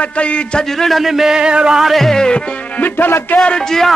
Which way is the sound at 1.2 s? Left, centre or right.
Right.